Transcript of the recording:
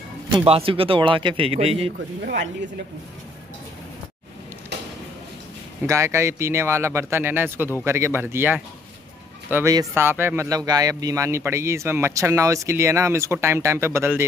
बासु को तो उड़ा के फेंक देगी। गाय का ये पीने वाला बर्तन है ना, इसको धो करके भर दिया है। तो अब ये साफ है, मतलब गाय अब बीमार नहीं पड़ेगी। इसमें मच्छर ना हो इसके लिए ना हम इसको टाइम टाइम पे बदल देते।